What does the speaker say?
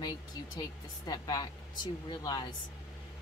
Make you take the step back to realize.